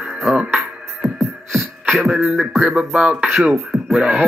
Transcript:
Huh? Chilling in the crib about 2 with a whole.